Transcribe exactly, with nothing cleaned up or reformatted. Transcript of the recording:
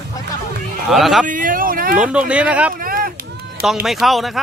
เอาละครับ ลุ้นตรงนี้นะครับ ต้องไม่เข้านะครับ